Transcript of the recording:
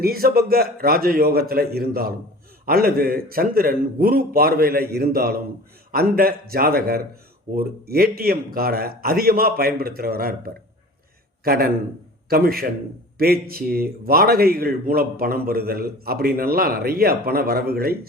நீசபங்க ராஜயோகத்தில் இருந்தாலும் அல்லது சந்திரன் குரு பார்வையில் இருந்தாலும் அந்த ஜாதகர் ஒரு ஏடிஎம் கார்டை அதிகமாக பயன்படுத்துகிறவராக இருப்பார். கடன், கமிஷன், பேச்சு, வாடகைகள் மூலம் பணம் வருதல் அப்படின்னெல்லாம் நிறைய பண வரவுகளை